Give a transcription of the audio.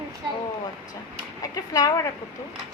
ও আচ্ছা, একটা ফ্লাওয়ার আঁকো তো।